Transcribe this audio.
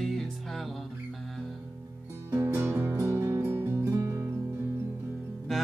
Is hell on a man.